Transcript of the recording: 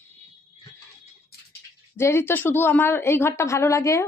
জেরির তো শুধু আমার এই ঘরটা ভালো লাগে।